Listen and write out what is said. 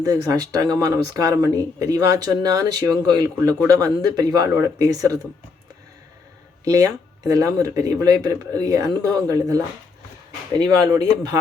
சாஷ்டாங்கமாக நமஸ்காரம் பண்ணி பெரியவா சொன்னான்னு சிவன் கோயிலுக்குள்ளே கூட வந்து பெரியவாளோட பேசுகிறதும் இல்லையா? இதெல்லாம் ஒரு பெரிய இவ்வளோ பெரிய பெரிய அனுபவங்கள். இதெல்லாம் பெரியவாளுடைய.